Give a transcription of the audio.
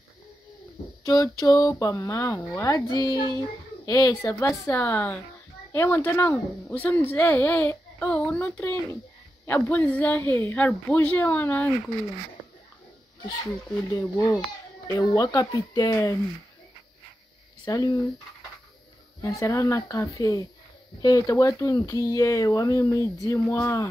Chocho pama wadi. Hey, ça va ça. Hey, mwantanangu usamze hey, oh uno treni ya bonza he harbuje wanangu. Tushukule wo ewa capitaine. Salut. Yansara na café. Hey, tabwa tungiye wami mwidimwa.